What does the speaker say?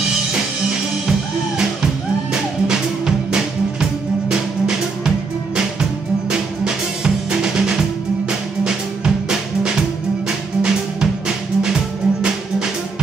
(no speech)